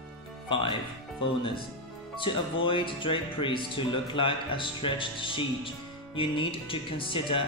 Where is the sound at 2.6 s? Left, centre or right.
Centre.